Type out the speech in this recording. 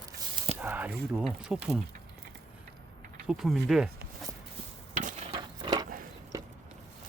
자, 여기도 소품인데.